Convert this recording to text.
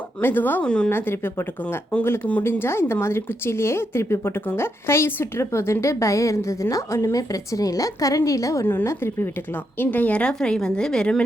மெதுவாக ஒன்று ஒன்றா திருப்பி போட்டுக்கோங்க. உங்களுக்கு முடிஞ்சால் இந்த மாதிரி குச்சியிலேயே திருப்பி போட்டுக்கோங்க. கை சுற்றுற போதுன்ட்டு பயம் இருந்ததுன்னா ஒன்றுமே பிரச்சனை இல்லை, கரண்டியில் ஒன்று ஒன்றா திருப்பி விட்டுக்கலாம். இந்த எறா ஃப்ரை வந்து வெறுமனே